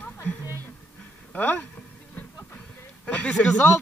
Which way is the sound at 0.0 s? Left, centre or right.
Left.